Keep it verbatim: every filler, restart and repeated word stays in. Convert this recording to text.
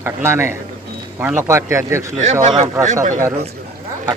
అట్లానే మండల పార్టీ అధ్యక్షులు శివరాం ప్రసాద్ గారు.